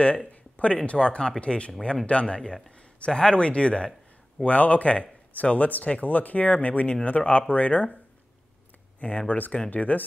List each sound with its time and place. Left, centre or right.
0.0 s speech: left
2.7 s a sound: left
3.1 s speech: centre
4.5 s speech: left
5.3 s speech: left
9.3 s speech: left